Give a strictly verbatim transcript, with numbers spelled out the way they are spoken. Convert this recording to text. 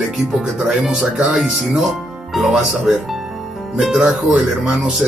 Equipo que traemos acá, y si no, lo vas a ver. Me trajo el hermano César.